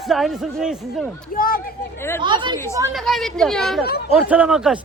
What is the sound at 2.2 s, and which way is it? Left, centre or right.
Speech, centre.